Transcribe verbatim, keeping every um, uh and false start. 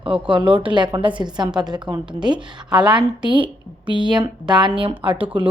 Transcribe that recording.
ఒక లోటు లేకుండా సిరి సంపదలకు ఉంటుంది. అలాంటి బియ్యం, ధాన్యం, అటుకులు.